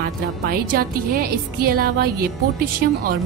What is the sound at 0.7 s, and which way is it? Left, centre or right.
A woman's voice, right.